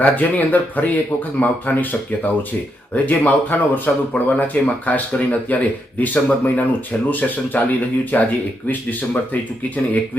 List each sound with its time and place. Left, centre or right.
0.0 s speech: left